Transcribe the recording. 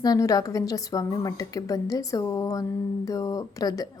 ನಾನು ರಾಘವೇಂದ್ರ ಸ್ವಾಮಿ ಮಠಕ್ಕೆ ಬಂದೆ. ಸೊ ಒಂದು.